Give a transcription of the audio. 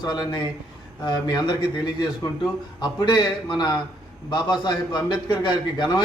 మీ అందరికీ తెలియజేసుకుంటూ, అప్పుడే మన బాబాసాహెబ్ అంబేద్కర్ గారికి ఘనమైన.